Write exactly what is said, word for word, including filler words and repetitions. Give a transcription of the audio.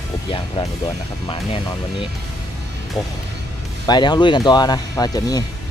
กบยางพรานอุดรนะครับหมาแน่นอนวันนี้ โอ้ ไปเดี๋ยวเราลุยกันต่อนะว่าจะมี